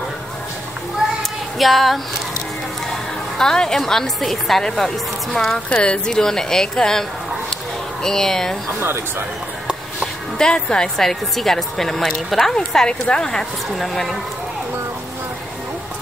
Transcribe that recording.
You all, I am honestly excited about Easter tomorrow because you're doing the egg hunt, and I'm not excited. Dad's not excited because he got to spend the money, but I'm excited because I don't have to spend the money. Mama.